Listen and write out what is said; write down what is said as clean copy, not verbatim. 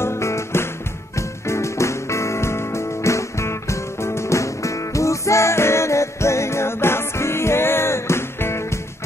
Who said anything about skiing?